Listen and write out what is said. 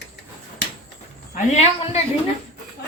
અહીંયા મંડે થઈને.